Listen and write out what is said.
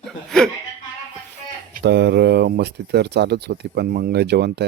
तर मस्ती तर चालूच होती, पण मग जेवण तयार.